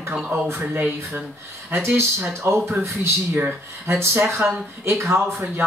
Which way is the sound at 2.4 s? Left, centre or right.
Right.